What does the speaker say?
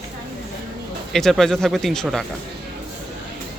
এটার প্রাইসও থাকবে 300 টাকা।